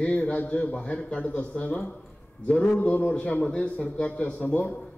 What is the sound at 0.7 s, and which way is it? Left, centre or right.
Speech, left.